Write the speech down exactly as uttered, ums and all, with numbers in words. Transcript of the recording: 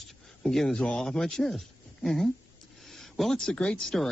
I'm getting this all off my chest. Mm-hmm. Well, it's a great story.